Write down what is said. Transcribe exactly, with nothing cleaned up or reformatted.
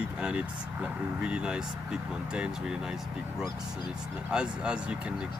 And it's like really nice big mountains, really nice big rocks, and it's as as you can.